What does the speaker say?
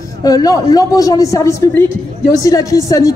L'embauche dans les services publics, il y a aussi la crise sanitaire.